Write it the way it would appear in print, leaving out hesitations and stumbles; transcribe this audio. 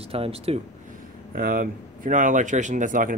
times 2. If you're not an electrician, that's not going to